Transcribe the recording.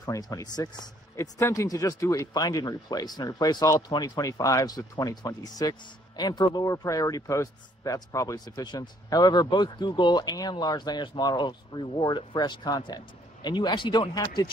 2026. It's tempting to just do a find and replace and replace all 2025s with 2026. And for lower priority posts, that's probably sufficient. However, both Google and large language models reward fresh content, and you actually don't have to